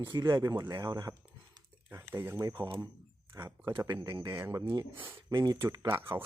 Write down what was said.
ขี้เลื่อยไปหมดแล้วนะครับ แต่ยังไม่พร้อมนะครับก็จะเป็นแดงๆแบบนี้ไม่มีจุดกระข